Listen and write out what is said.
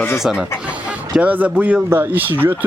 Geveze sana. Geveze bu yılda işi götür.